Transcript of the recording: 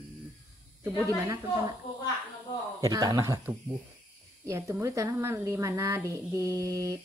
Tumbuh di mana kalau sana? Ya di tanah lah tumbuh. Ya tumbuh di tanah di mana? Di.